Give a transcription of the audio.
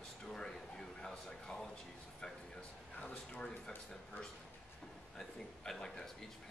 The story in view of how psychology is affecting us, how the story affects them personally. I think I'd like to ask each